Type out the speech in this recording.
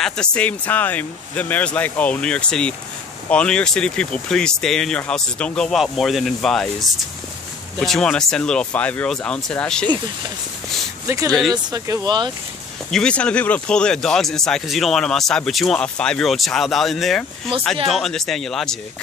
At the same time, the mayor's like, oh, New York City, all New York City people, please stay in your houses. Don't go out more than advised. But you want to send little 5-year-olds out into that shit? They could let us fucking walk. You be telling people to pull their dogs inside because you don't want them outside, but you want a 5-year-old child out in there? I don't understand your logic.